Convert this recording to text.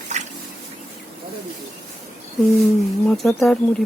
মজাদার মুড়ি।